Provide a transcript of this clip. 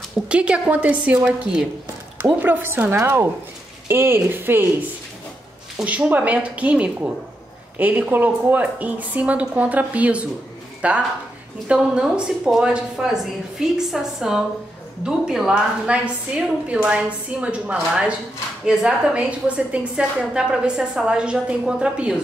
O que que aconteceu aqui? O profissional, ele fez o chumbamento químico, ele colocou em cima do contrapiso, tá? Então não se pode fazer fixação do pilar, nascer um pilar em cima de uma laje. Exatamente, você tem que se atentar para ver se essa laje já tem contrapiso.